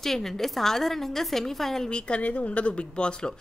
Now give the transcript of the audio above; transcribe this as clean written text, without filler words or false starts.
ఏంటంటే సాధారణంగా semi-final week అనేది ఉండదు బిగ్ బాస్లో.